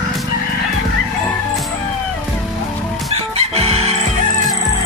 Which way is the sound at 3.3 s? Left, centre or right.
Right.